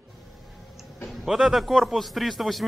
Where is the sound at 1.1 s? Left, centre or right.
Centre.